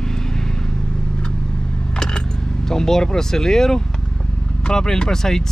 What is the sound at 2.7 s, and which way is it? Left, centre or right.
Speech, centre.